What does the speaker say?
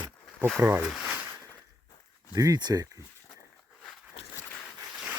По краю. Дивіться який.